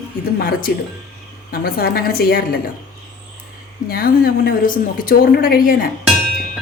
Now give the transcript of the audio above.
ഇത് മറിച്ചിടും. നമ്മൾ സാധാരണ അങ്ങനെ ചെയ്യാറില്ലല്ലോ. ഞാൻ അങ്ങനെ ഒരു ദിവസം നോക്കി, ചോറിന്റെ കൂടെ കഴിക്കാനാ.